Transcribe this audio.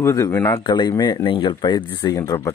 20 வினாக்களையுமே நீங்கள் பயிற்சி செய்கின்ற.